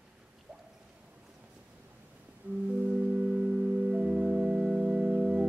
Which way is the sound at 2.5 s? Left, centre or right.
Right.